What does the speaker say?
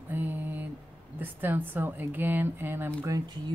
the stencil again, and I'm going to